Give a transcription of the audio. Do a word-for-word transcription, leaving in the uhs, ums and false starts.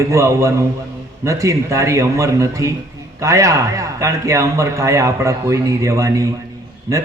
ભેગું આવવાનું નથી ને તારી અમર નથી કાયા, કારણ કે આ અમર કાયા આપણા કોઈ નહીં રહેવાની.